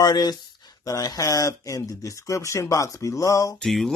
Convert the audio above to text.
Artists that I have in the description box below. Do you